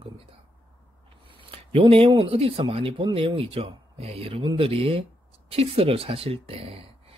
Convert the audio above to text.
겁니다. 요 내용은 어디서 많이 본 내용이죠. 예, 여러분들이 픽스를 사실 때.